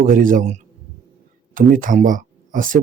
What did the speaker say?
घरी जाऊन, तुम्ही थांबा, असे.